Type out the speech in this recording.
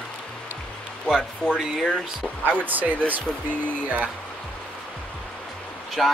What, 40 years? I would say this would be John.